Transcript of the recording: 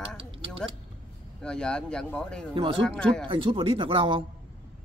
Vô đích. Rồi giờ em giận bỏ đi. Nhưng mà sút anh sút vào đít là có đau không?